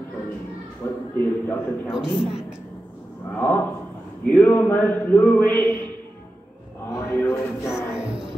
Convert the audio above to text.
Tell me? What did the doctor tell me? Well, you must lose weight or you will die.